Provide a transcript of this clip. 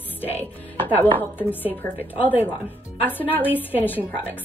Stay. That will help them stay perfect all day long. Last but not least, finishing products.